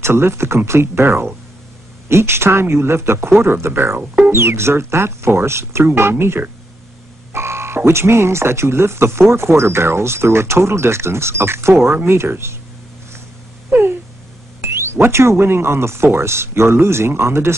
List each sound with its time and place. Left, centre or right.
0.0 s speech: right
4.0 s speech: right
4.3 s speech: right
13.7 s a sound: right
14.6 s speech: right